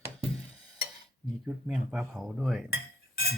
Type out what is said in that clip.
มีชุดเมี่ยงปลาเผาด้วย